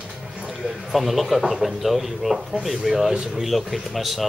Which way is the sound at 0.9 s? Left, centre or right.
Centre.